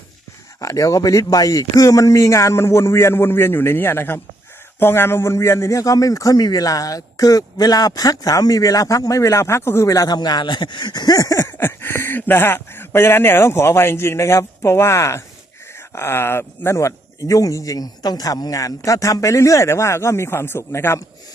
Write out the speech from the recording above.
เดี๋ยวก็ไปริดใบอีก คือมันมีงานมันวนเวียนวนเวียนอยู่ในนี้นะครับ พองานมันวนเวียนในนี้ก็ไม่ค่อยมีเวลา คือเวลาพักถามมีเวลาพักไหมเวลาพักก็คือเวลาทำงานเลย นะฮะเพราะฉะนั้นเนี่ยต้องขออภัยจริงๆนะครับ เพราะว่า น้าหนวดยุ่งจริงๆ ต้องทำงาน ก็ทำไปเรื่อยๆ แต่ว่าก็มีความสุขนะครับ